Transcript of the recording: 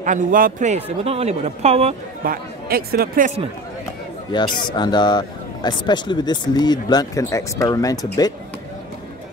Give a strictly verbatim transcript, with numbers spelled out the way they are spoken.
And well placed. It was not only about the power, but excellent placement. Yes, and uh, especially with this lead, Blunt can experiment a bit.